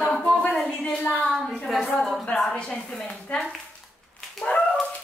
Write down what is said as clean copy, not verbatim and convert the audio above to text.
Un po' quella lì della che abbiamo provato brava recentemente.